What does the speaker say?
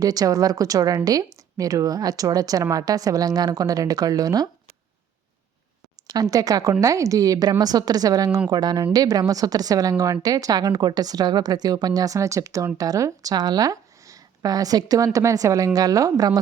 చివరి వరకు చూడండి, మీరు అది చూడొచ్చు అనమాట శివలింగానికి ఉన్న రెండు కళ్ళును. అంతేకాకుండా ఇది బ్రహ్మసూత్ర శివలింగం కూడానండి. బ్రహ్మసూత్ర శివలింగం అంటే చాగంటి కోటేశ్వరరావు గారు ప్రతి ఉపన్యాసంలో చెప్తూ ఉంటారు. చాలా శక్తివంతమైన శివలింగాల్లో.